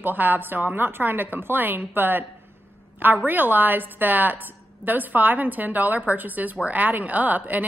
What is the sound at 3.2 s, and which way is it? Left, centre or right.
Speech, right.